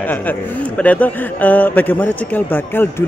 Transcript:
Pak Darto, bagaimana cikal bakal